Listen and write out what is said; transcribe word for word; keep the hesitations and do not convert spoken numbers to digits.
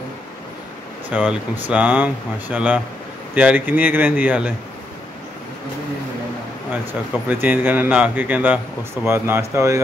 अच्छा, वालेकुम सलाम। माशाअल्लाह। तैयारी किन्नी कु रहिंदी हाले? अच्छा, कपड़े चेंज करने, नहा के कहंदा, उस तो बाद नाश्ता होएगा।